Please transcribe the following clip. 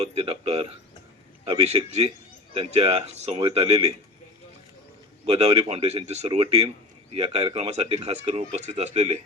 ते डॉक्टर अभिषेकजी, त्यांच्या समवेत आलेले गोदावरी फाउंडेशनची सर्व टीम, या कार्यक्रमासाठी खास करून उपस्थित असलेले.